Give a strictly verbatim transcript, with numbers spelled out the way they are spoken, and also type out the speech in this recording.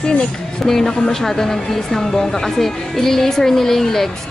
Clinic. Hindi rin ako masyado nagbihis ng bongga kasi ililaser nila yung legs.